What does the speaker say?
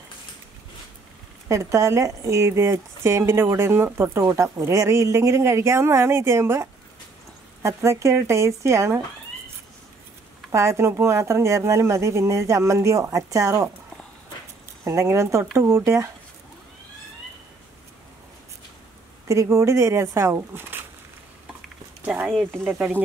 എടുത്താൽ ഇത് ചേമ്പിന്റെ കൂടെ ഒന്ന് തൊട്ട് കൂട്ടാം. ഒരു കറി ഇല്ലെങ്കിലും കഴിക്കാവുന്നതാണ് ഈ ചേമ്പ്. അത്രയ്ക്ക് ടേസ്റ്റിയാണ്. പാകത്തിന് ഉപ്പ് മാത്രം ചേർന്നാലും മതി. പിന്നെ ചമ്മന്തിയോ അച്ചാറോ എന്തെങ്കിലും തൊട്ട് കൂട്ടിയാൽ ഇത്തിരി കൂടി രസമാവും. ചായ ഇട്ടില്ല, കഴിഞ്ഞ.